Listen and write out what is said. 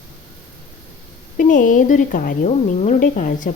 പിന്നെ ഏതൊരു കാര്യവും നിങ്ങളുടെ കാഴ്ച.